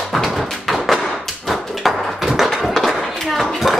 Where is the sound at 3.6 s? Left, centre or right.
Centre.